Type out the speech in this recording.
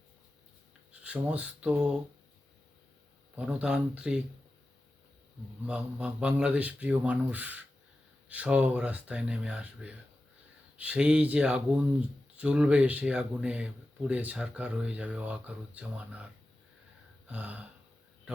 সমস্ত গণতান্ত্রিক বাংলাদেশ প্রিয় মানুষ সব রাস্তায় নেমে আসবে। সেই যে আগুন জ্বলবে, সেই আগুনে পুড়ে ছারখার হয়ে যাবে ওয়াকারুজ্জামান আর।